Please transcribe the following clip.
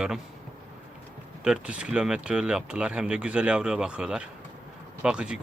400 kilometre yol yaptılar. Hem de güzel yavruya bakıyorlar. Bakıcı.